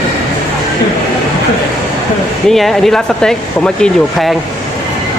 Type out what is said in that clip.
นี่ไง อันนี้ร้านสเต็ก ผมมากินอยู่แพง